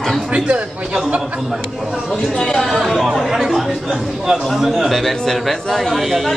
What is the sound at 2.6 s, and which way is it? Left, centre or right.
A man's voice, centre.